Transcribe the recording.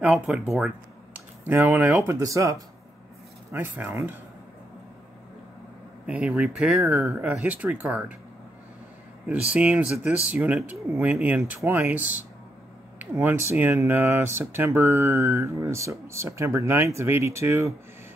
Output board. Now, when I opened this up, I found a repair history card. It seems that this unit went in twice, once in September 9th of 82,